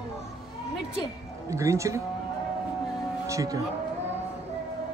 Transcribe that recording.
मिर्ची, green chilli, ठीक है।